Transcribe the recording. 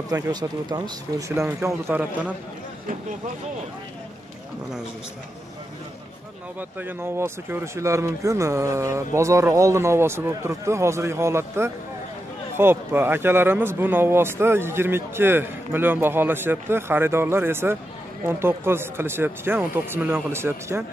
Tarafdan ko'rsatib o'tamiz. Ko'rishinglar mumkin oldi tarafdan ham. Mana, aziz do'stlar. Navbatdagi novvosi ko'rishinglar mumkin. Bozorni oldi novvosi bo'lib turibdi hozirgi holatda. Xo'p, akalarimiz bu novvosda 22 million baholashyapti. Xaridorlar esa 19 qilishyapti ekan, 19 million qilishyapti ekan.